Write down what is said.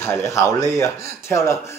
来，好累啊，跳了。